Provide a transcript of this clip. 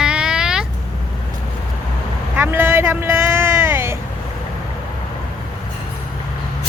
ทำเลย ทำเลย